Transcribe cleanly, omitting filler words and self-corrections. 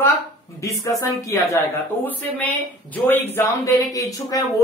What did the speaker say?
Discussion किया जाएगा। तो उसमें जो एग्जाम देने के इच्छुक है वो।